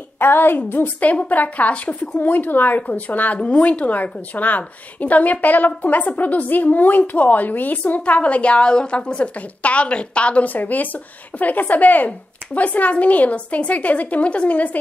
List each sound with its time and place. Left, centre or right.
0.2 s a woman's voice: left
3.3 s a woman's voice: left